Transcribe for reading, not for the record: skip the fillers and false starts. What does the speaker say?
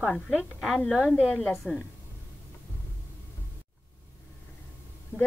Conflict and learn their lesson. The